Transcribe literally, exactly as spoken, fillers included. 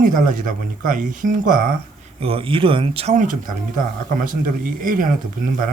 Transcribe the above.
달라지다 보니까 이 힘과 어, 일은 차원이 좀 다릅니다. 아까 말씀대로 이 엘이 하나 더 붙는 바람에.